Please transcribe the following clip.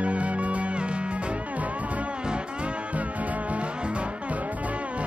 (no speech)